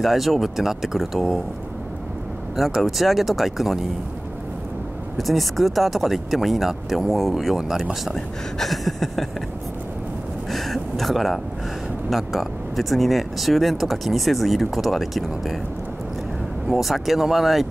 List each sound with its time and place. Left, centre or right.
0.0 s speech: centre
2.8 s speech: centre
5.1 s speech: centre
10.5 s speech: centre
16.6 s speech: centre